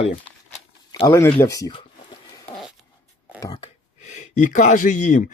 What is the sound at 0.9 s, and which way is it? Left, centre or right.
Speech, centre.